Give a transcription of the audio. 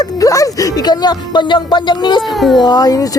Guys, ikannya panjang-panjang nih guys. Wah, ini.